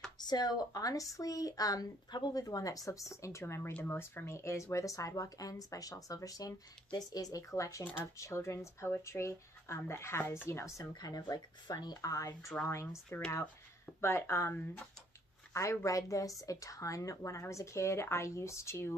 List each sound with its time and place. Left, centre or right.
0.2 s speech: left
2.4 s a woman's voice: left
10.8 s a woman's voice: left
15.5 s a woman's voice: left